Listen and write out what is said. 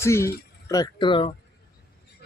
Tractor.